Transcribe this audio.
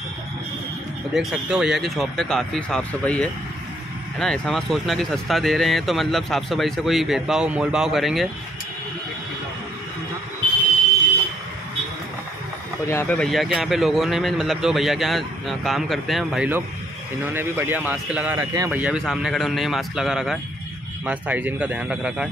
तो देख सकते हो भैया की शॉप पे काफ़ी साफ़ सफाई है, है ना। ऐसा मत सोचना कि सस्ता दे रहे हैं तो मतलब साफ़ सफाई से कोई भेदभाव मोल भाव करेंगे। और यहाँ पे भैया के यहाँ पे लोगों ने मतलब जो भैया के यहाँ काम करते हैं भाई लोग, इन्होंने भी बढ़िया मास्क लगा रखे हैं। भैया भी सामने खड़े, उन्होंने भी मास्क लगा रखा है, मस्त हाइजीन का ध्यान रख रखा है।